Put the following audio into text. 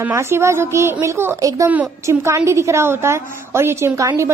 माशिबा जो कि मेरे को एकदम चिमकांडी दिख रहा होता है और ये चिमकांडी।